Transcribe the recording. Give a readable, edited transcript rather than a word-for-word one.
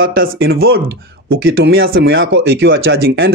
Factors involved ukitumia simu yako ikiwa charging. And